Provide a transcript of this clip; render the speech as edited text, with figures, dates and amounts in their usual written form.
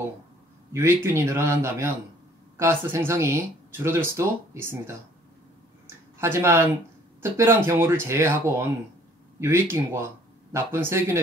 유익균이 늘어난다면 가스 생성이 줄어들 수도 있습니다. 하지만 특별한 경우를 제외하곤 유익균과 나쁜 세균의